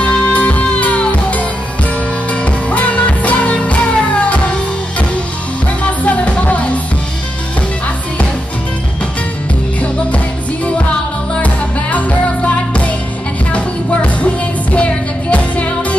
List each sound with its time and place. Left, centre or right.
0.0 s music: left
5.9 s music: left
9.8 s music: left